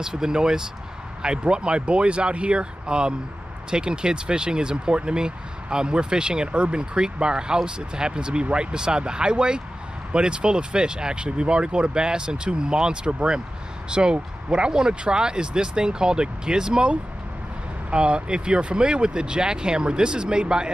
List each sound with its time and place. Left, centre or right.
0.0 s speech: centre
17.9 s speech: right